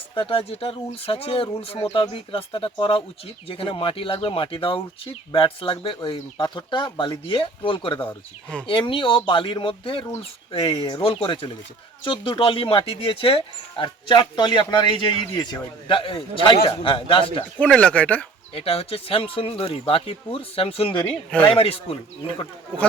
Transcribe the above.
রাস্তাটা যেটা রুলস আছে, রুলস মোতাবেক রাস্তাটা করা উচিত। যেখানে মাটি লাগবে মাটি দেওয়া উচিত, ব্যাটস লাগবে ওই পাথরটা বালি দিয়ে রোল করে দেওয়া উচিত। এমনি ও বালির মধ্যে রুলস এই রোল করে চলে গেছে। 14 টলি মাটি দিয়েছে আর 4 টলি আপনার এই যে ই দিয়েছে ওই ছাইটা, হ্যাঁ, ডাস্টটা। কোন এলাকা এটা? এটা হচ্ছে শ্যামসুন্দরী, বাকিপুর শ্যামসুন্দরী প্রাইমারি স্কুল নিকট। ওখান।